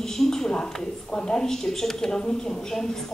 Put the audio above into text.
10 laty składaliście przed kierownikiem Urzędu.